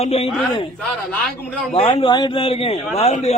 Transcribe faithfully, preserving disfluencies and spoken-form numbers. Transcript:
வாங்கிட்டு இருக்கேன். Sir, long மட்டும் தான் உண்டு. வாரண்டி வாங்கிட்டு தான் இருக்கேன். வாரண்டி.